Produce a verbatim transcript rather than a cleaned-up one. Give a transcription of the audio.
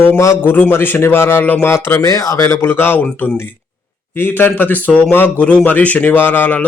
సోమ, గురు మరియు శనివారాల్లో మాత్రమే అవైలబుల్గా ఉంటుంది. ఈ ట్రైన్ ప్రతి సోమ, గురు మరియు శనివారాలలో.